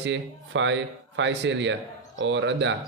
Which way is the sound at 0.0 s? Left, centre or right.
Right.